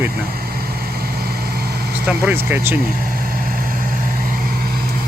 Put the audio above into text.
Видно. Чи там бризкає, чи ні.